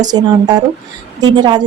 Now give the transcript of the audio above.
అంటారు. దీని రాజధాని.